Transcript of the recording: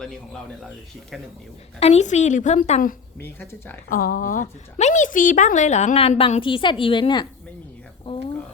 รณีของเราเนี่ยเราจะฉีดแค่1นิ้วนะครับ อันนี้ฟรีหรือเพิ่มตังค์ มีค่าใช้จ่ายครับ อ๋อ มีค่าใช้จ่าย ไม่มีฟรีบ้างเลยเหรอ งานบังทีแซดอีเวนต์เนี่ย ไม่มีครับ โอ้ ก็